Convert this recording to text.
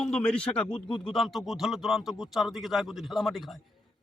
বন্ধু মেরি শাখা গুদ গুদ গুদান্ত গুদ হলো দুরান্ত গুদ চারদিকে যায় গুদি ঢেলামাটি খায়।